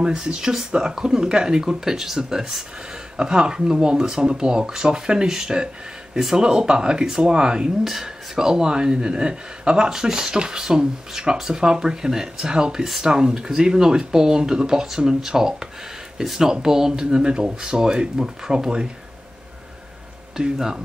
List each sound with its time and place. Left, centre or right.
0.0 s speech: right
7.8 s speech: centre
20.3 s speech: centre